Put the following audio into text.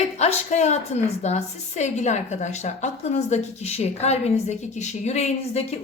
Evet, aşk hayatınızda siz sevgili arkadaşlar, aklınızdaki kişi, kalbinizdeki kişi, yüreğinizdeki